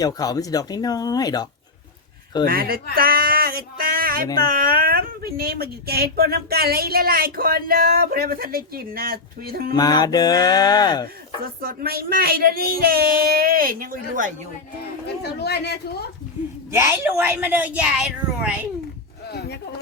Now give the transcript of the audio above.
กี่ยวเขามันสิดอกน้อยๆดอก เคิน มาเด้อจ้าไอ้ต้าไอ้บอมพี่นี่มากินแกงเห็ดปนน้ำกันและอีกหลายๆคนเด้อพอได้มาทันได้กินนะทุยทั้ง มาเด้อ สดๆใหม่ๆเด้อนี่เลยยังอุ้ยรวยอยู่ เป็นเจ้ารวยแน่ชู ยายรวยมาเด้อยายรวย ยังก็